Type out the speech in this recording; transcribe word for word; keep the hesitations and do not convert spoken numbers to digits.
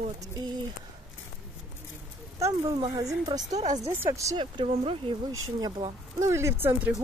Вот, и там был магазин «Простор», а здесь вообще в Кривом Роге его еще не было. Ну или в центре.